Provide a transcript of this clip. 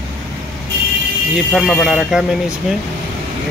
ये फर्मा बना रखा है मैंने इसमें।